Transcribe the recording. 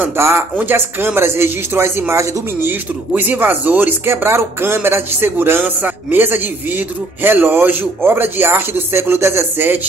Andar onde as câmeras registram as imagens do ministro, os invasores quebraram câmeras de segurança, mesa de vidro, relógio, obra de arte do século XVII.